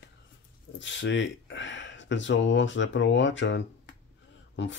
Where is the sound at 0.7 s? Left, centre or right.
Left.